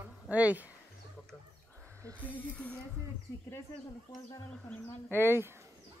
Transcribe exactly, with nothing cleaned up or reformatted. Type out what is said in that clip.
Ey. Es que dice que ya ese, si crece, se lo puedes dar a los animales. Ey.